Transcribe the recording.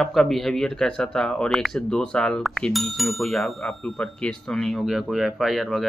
आपका बिहेवियर कैसा था और 1 से 2 साल के बीच में कोई आपके ऊपर केस तो नहीं हो गया, कोई FIR वगैरह?